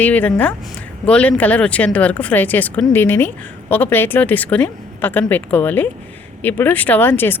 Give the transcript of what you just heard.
ఈ విధంగా golden colour వచ్చేంత వరకు ఫ్రై చేసుకుని దీనిని ఒక ప్లేట్లో తీసుకుని పక్కన పెట్టుకోవాలి. ఇప్పుడు స్టవ్ ఆన్ చేసుకుని.